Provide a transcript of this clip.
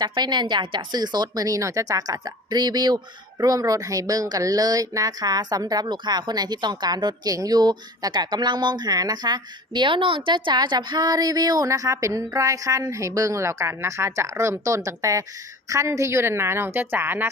จัดไฟแนนซ์อยากจะซื้อสดมื้อนี้น้องจ๊ะจ๋าก็จะรีวิวร่วมรถให้เบิ่งกันเลยนะคะสำหรับลูกค้าคนไหนที่ต้องการรถเก๋งอยู่แล้วก็กำลังมองหานะคะ เดี๋ยวน้องจ๊ะจ๋าจะพารีวิวนะคะ เป็นรายคันให้เบิ่งแล้วกันนะคะ จะเริ่มต้นตั้งแต่คันที่อยู่ด้านหน้าน้องจ๊ะจ๋านะ